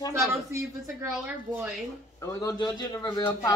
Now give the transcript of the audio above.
So I don't see if it's a girl or a boy. And we're gonna do a gender reveal.